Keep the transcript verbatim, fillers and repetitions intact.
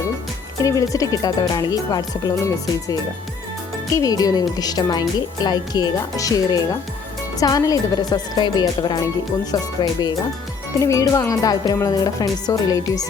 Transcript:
ഇനി വിളിച്ചിട്ട് കിട്ടാത്തവരാണെങ്കിൽ വാട്സപ്പിലൊന്ന് മെസ്സേജ് ചെയ്യുക. ഈ വീഡിയോ നിങ്ങൾക്ക് ഇഷ്ടമായെങ്കിൽ ലൈക്ക് ചെയ്യുക, ഷെയർ ചെയ്യുക. ചാനൽ ഇതുവരെ സബ്സ്ക്രൈബ് ചെയ്യാത്തവരാണെങ്കിൽ ഒന്ന് സബ്സ്ക്രൈബ് ചെയ്യുക. പിന്നെ വീട് വാങ്ങാൻ താല്പര്യമുള്ള നിങ്ങളുടെ ഫ്രണ്ട്സോ റിലേറ്റീവ്സോ.